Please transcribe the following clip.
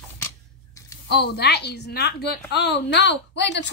Oh, that is not good. Oh, no. Wait, the